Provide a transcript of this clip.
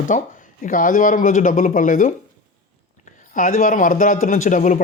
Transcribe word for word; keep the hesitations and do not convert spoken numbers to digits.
ఇక ఆదివారం రోజు డబ్బులు పడలేదు. ఆదివారం అర్ధరాత్రి నుంచి డబ్బులు.